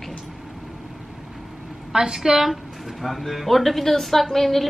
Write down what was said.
Aşkım. Efendim? Orada bir de ıslak mendili.